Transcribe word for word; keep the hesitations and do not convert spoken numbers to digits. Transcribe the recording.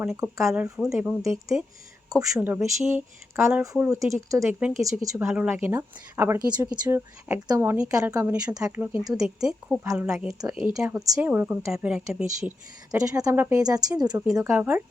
মানে খুব কালারফুল এবং দেখতে খুব সুন্দর। বেশি কালারফুল অতিরিক্ত দেখবেন কিছু কিছু ভালো লাগে না, আবার কিছু কিছু একদম অনেক কালার কম্বিনেশন থাকলেও কিন্তু দেখতে খুব ভালো লাগে। তো এইটা হচ্ছে ওরকম টাইপের একটা বেডশিট। তো এটার সাথে আমরা পেয়ে যাচ্ছি দুটো পিলো কাভার।